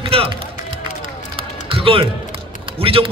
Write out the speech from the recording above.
그걸 우리 정부.